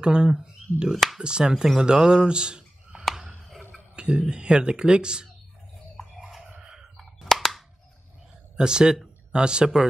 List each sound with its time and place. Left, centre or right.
0.0 s speech: right
0.9 s speech: centre
1.2 s speech: right
3.4 s a sound: centre
3.9 s speech: right
6.2 s a sound: centre
7.0 s cap gun: centre
8.5 s speech: centre